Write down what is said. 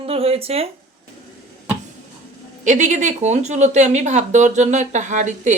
সুন্দর হয়েছে। এদিকে দেখুন, চুলোতে আমি ভাপ দেওয়ার জন্য একটা হাঁড়িতে